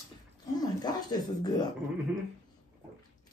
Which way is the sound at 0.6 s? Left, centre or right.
Centre.